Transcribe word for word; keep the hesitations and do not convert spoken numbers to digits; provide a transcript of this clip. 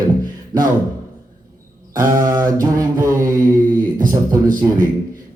Now, uh, during the this afternoon's hearing,